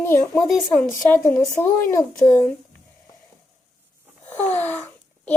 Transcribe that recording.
Yapmadıysan dışarıda nasıl oynadın? Ah.